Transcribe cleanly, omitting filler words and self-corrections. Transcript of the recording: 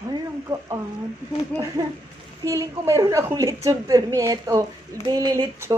Walang gaan. Feeling ko mayroon akong lechon pirmi ito. Bili lechon.